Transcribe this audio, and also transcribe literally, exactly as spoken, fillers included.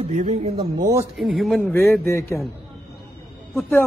Behaving in the most inhuman way they can. کتے۔